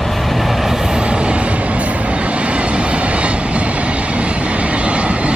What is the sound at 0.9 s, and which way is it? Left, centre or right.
Train, right.